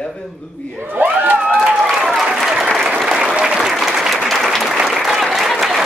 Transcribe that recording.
Evan Louviere.